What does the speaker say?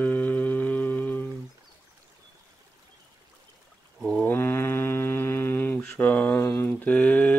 Om Shanti.